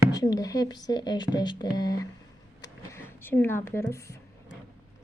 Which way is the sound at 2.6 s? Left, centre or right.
Centre.